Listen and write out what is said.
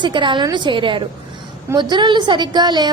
శిఖరాలను చేరారు. ముద్రలు సరిగ్గా.